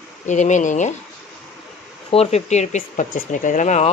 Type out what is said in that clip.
இதுவுமே நீங்கள் 450 rupees purchase பண்ணிக்கலாம். இதெல்லாமே.